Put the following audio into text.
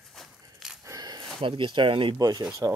About to get started on these bushes, so.